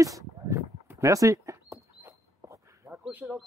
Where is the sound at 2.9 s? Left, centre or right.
Centre.